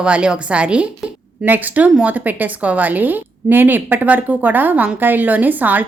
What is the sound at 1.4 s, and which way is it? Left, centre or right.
A woman's voice, right.